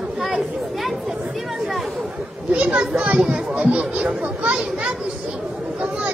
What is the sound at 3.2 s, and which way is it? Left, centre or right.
Speech, right.